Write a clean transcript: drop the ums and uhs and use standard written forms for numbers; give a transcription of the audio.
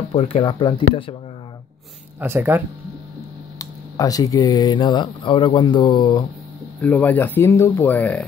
porque las plantitas se van a secar. Así que nada, ahora cuando lo vaya haciendo, pues.